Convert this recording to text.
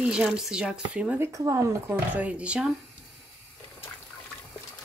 Ekleyeceğim sıcak suyumu ve kıvamını kontrol edeceğim.